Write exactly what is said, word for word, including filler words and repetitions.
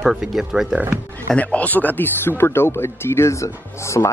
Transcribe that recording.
Perfect gift right there. And they also got these super dope Adidas slides.